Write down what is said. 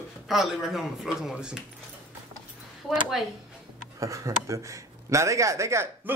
Probably right here on the floor somewhere. Let's see. What way? Right there. Now they got, look.